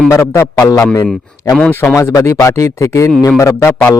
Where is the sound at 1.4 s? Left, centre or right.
Left.